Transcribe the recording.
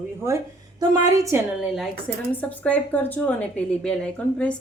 હોય તો મારી ચેનલને લાઇક, શેર અને સબસ્ક્રાઈબ કરજો અને પેલી bell icon press.